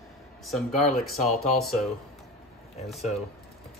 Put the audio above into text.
Some garlic salt also. And so